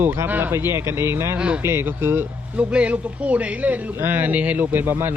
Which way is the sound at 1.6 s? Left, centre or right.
Right.